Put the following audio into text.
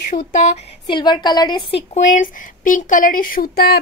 সুতা, সিলভার কালারের sequence, pink কালারের সুতা।